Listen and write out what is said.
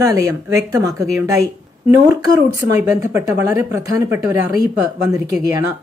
മന്ത്രാലയം വ്യക്തമാക്കുകയുണ്ടായി. നോർക്ക റൂട്ട്സുമായി ബന്ധപ്പെട്ട വളരെ പ്രധാനപ്പെട്ട ഒരു അറിയിപ്പ് വന്നിരിക്കുകയാണ്.